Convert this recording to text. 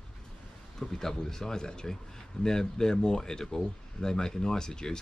Probably double the size actually, and they're more edible. They make a nicer juice.